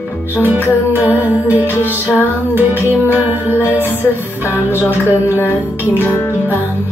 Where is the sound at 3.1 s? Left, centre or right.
Right.